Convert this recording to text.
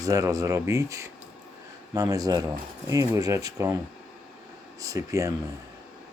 0 zrobić. Mamy 0. I łyżeczką sypiemy.